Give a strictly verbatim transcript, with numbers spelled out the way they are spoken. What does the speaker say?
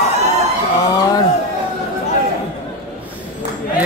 और।